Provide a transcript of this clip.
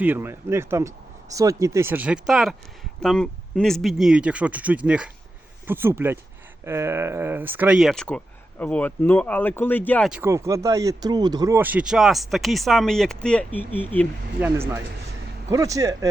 Фірми. В них там сотні тисяч гектар, там не збідніють, якщо чуть-чуть в них поцуплять з краєчку. Вот. Ну, але коли дядько вкладає труд, гроші, час, такий самий, як ти, і я не знаю. Коротше,